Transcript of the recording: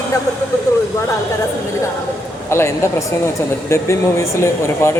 അപ്പുറത്തും ഇപ്പുറത്തുള്ള ഒരുപാട് ആൾക്കാർ ആ സിനിമയിൽ കാണാൻ പറ്റും. അല്ല, എന്താ പ്രശ്നം എന്ന് വെച്ചാൽ ഡബ്ബിംഗ് മൂവീസിൽ ഒരുപാട്.